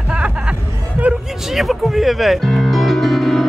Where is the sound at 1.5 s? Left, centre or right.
Centre.